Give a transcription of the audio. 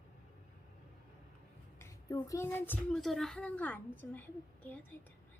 여기 있는 친구들은 하는 거 아니지만 해볼게요. 살짝만.